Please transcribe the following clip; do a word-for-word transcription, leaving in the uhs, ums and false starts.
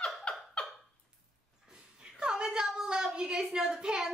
Comment down below if you guys know the pan.